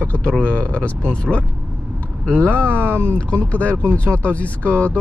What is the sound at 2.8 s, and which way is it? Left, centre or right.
Speech, right.